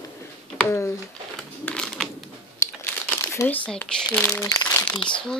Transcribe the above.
First I choose this one.